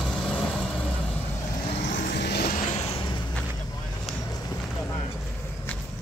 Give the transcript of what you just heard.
เรียบร้อยครับ